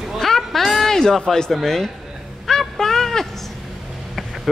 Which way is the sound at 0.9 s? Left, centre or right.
Centre.